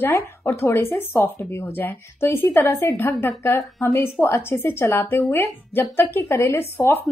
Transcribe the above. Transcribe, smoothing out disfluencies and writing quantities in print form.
जाएं और थोड़े से सॉफ्ट भी हो जाएं। तो इसी तरह से ढक ढक कर हमें इसको अच्छे से चलाते हुए जब तक कि करेले सॉफ्ट।